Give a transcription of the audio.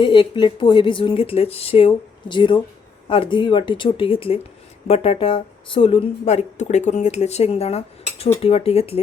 एक प्लेट पोहे भिजवून घेतले, शेव झिरो अर्धी वाटी छोटी घेतले, बटाटा सोलून बारीक तुकडे करून घेतले, शेंगदाणा छोटी वाटी घेतले.